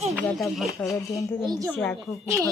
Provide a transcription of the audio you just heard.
ଆଶୀର୍ବାଦ, ଭଲ ପାଇବା ଦିଅନ୍ତୁ, ଯେମିତି ସେ ଆଗକୁ।